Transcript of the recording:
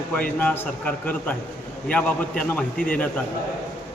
उपाययोजना सरकार करत आहे याबाबत त्यांना माहिती देण्यात आली.